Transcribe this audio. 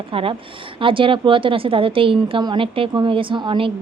খারাপ। আর যারা পুরাতন আছে তাদের তো ইনকাম অনেকটাই কমে গেছে, অনেক।